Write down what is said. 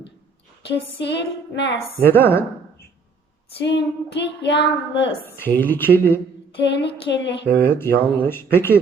Kesilmez. Neden? Çünkü yanlış. Tehlikeli. Tehlikeli. Evet, yanlış. Peki.